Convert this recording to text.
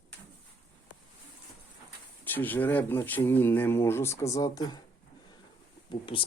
Чи жеребна, чи ні, не можу сказати. Бо